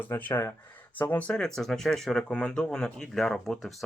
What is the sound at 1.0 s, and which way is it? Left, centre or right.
Speech, left.